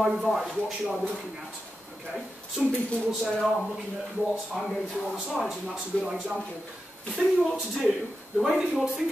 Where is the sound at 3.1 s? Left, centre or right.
Centre.